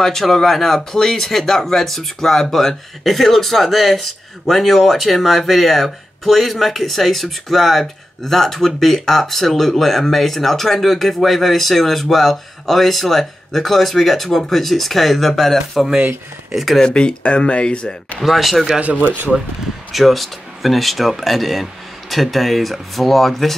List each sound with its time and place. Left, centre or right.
0.0 s speech: centre
16.8 s speech: left
18.2 s speech: centre
18.8 s speech: right
19.9 s speech: centre